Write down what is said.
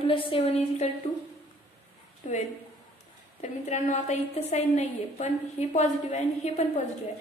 Plus 7 is equal to 12. तर मित्रांनो, आता इथं साईन नाही आहे, पण हे पॉझिटिव्ह आहे आणि हे पण पॉझिटिव्ह आहे.